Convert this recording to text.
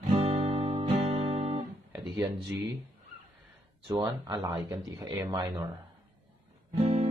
Heti hian G chuan a lai kan tih kha A minor.